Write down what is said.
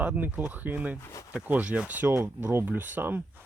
Розсадник лохини. Також я все роблю сам.